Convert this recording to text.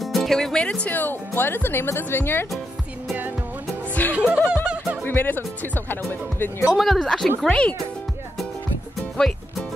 Okay, we've made it to, what is the name of this vineyard? We made it to some kind of vineyard. Oh my god, there's actually grapes! Yeah. Wait.